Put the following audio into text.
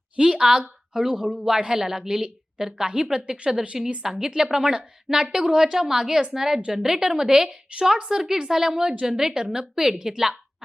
ही आग हळूहळू वाढायला लागलेली. तर काही प्रत्यक्षदर्शींनी सांगितल्याप्रमाणे नाट्यगृहाच्या मागे असणाऱ्या जनरेटरमध्ये शॉर्ट सर्किट झाल्यामुळे जनरेटरनं पेट घेतला.